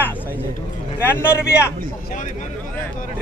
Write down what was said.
93 रुपया।